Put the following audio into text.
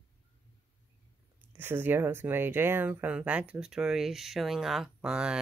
This is your host, Mary Jam from Phantom Stories, showing off my